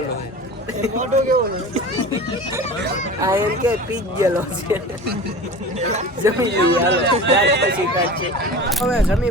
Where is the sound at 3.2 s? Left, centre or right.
Centre.